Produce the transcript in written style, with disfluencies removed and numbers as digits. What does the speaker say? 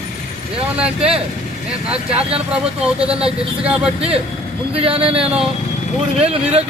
ఏమన్నా అంటే నేను నాకు చేతకాని ప్రభుత్వం అవుతుందని నాకు తెలుసు కాబట్టి ముందుగానే నేను 3000 నిరుద్యోగ.